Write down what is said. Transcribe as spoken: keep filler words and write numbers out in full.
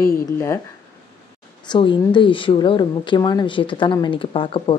இல்லை. ஸோ இந்த இஷ்யூவில் ஒரு முக்கியமான விஷயத்தை தான் நம்ம இன்றைக்கி பார்க்க போகிறோம்.